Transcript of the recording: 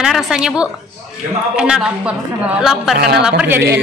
Gimana rasanya, Bu? Enak. Lapar karena lapar jadi enak.